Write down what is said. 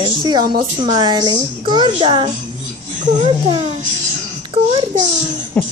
She almost smiling. Gorda, Gorda, Gorda.